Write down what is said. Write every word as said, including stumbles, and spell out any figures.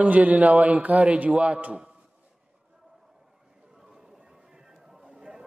Nje linawa encourage watu.